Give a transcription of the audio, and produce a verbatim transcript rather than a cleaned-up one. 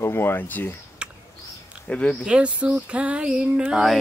Omwanchi. Ebaby. Yesu kaina. Aye.